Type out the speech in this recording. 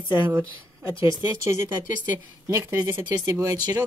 Вот отверстие. Через это отверстие, некоторые здесь отверстия бывают широкие.